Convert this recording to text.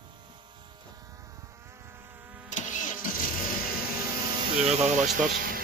Evet arkadaşlar.